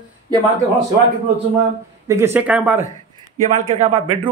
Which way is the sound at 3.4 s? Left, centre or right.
Right.